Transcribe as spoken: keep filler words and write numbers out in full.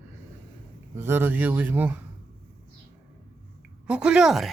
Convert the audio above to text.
Зараз я візьму окуляри.